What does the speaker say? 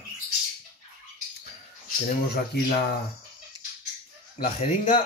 Tenemos aquí la jeringa.